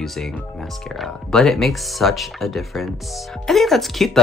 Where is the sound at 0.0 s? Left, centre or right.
Centre.